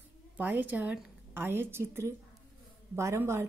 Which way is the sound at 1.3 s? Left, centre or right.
Right.